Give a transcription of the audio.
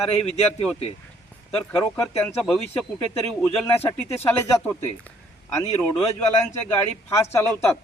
हे विद्यार्थी होते, तर खरोखर त्यांचं भविष्य कुठेतरी उजळण्यासाठी ते शाळेत जात होते आणि रोडवेजवाल्यांचे गाडी फास्ट चालवतात.